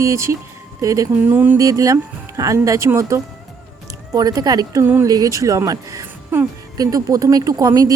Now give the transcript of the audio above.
দিয়েছি। তো এই দেখুন নুন দিয়ে দিলাম আন্দাজ মতো, পরে থেকে আরেকটু নুন লেগেছিলো আমার, কিন্তু প্রথমে একটু কমই।